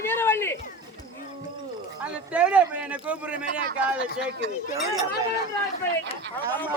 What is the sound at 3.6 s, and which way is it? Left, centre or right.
Speech, right.